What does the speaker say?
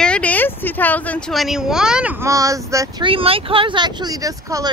Here it is, 2021 Mazda 3. My car's actually this color.